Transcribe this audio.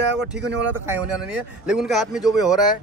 ठीक होने वाला तो कहीं होने वाला नहीं है, लेकिन उनके हाथ में जो भी हो रहा है।